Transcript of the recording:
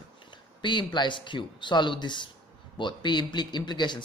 P implies Q. Solve this both P implication.